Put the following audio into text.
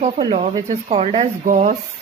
Of a law which is called as Gauss.